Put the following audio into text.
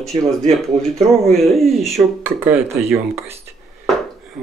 Получилось две пол-литровые и еще какая-то емкость.